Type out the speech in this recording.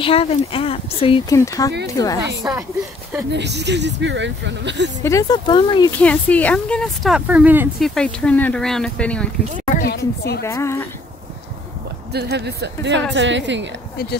Have an app so you can talk to us. No, she's going to just be right in front of us. It is a bummer you can't see. I'm going to stop for a minute and see if I turn it around if anyone can see. If you can see that. What? Did they have this, they haven't said anything. It just